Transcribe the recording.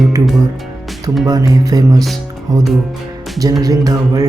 YouTuber ತುಂಬಾ famous. ಹೌದು, ಜನರಿಂದ.